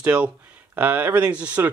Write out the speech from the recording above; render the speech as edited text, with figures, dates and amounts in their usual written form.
Still, everything's just sort of